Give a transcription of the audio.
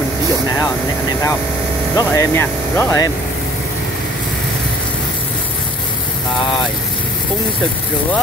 Mình sử dụng nè, anh em thấy không? Rất là êm nha, rất là êm. Rồi, phun xịt rửa.